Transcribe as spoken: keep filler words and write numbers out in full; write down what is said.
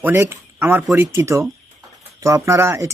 অনেক আমার পরীক্ষিত। তো আপনারা এটি।